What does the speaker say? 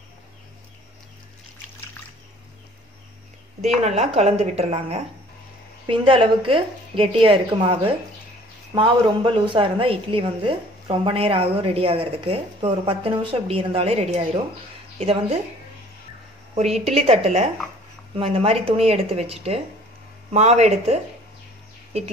இதையும் நல்லா கலந்து விட்டுறலாங்க. இப்போ இந்த அளவுக்கு கெட்டியாக இருக்குது மாவு. மாவு ரொம்ப லூஸாக இருந்தால் இட்லி வந்து ரொம்ப நேரம் ஆகும் ரெடி ஆகிறதுக்கு. இப்போ ஒரு 10 நிமிஷம் இப்படி இருந்தாலே ரெடி ஆயிரும். இதை வந்து ஒரு இட்லி தட்டில் நம்ம இந்த மாதிரி துணி எடுத்து வச்சுட்டு மாவை எடுத்து இட்லி.